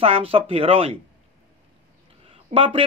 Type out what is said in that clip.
30%។ បើប្រៀប